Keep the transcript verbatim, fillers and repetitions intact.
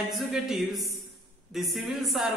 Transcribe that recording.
Executives, the civil servants.